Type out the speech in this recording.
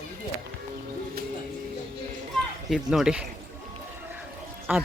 ಇದು ನೋಡಿ.